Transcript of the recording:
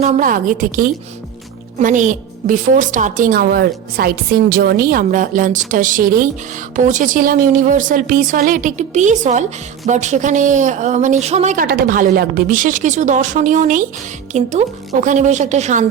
আমরা আগে থেকেই, মানে before starting our sightseeing journey, আমরা লাঞ্চটা সেরেই পৌঁছেছিলাম ইউনিভার্সাল পিস হলে। এটা একটি পিস হল, বাট সেখানে মানে সময় কাটাতে ভালো লাগবে। বিশেষ কিছু দর্শনীয় নেই, কিন্তু ওখানে বেশ একটা শান্তি।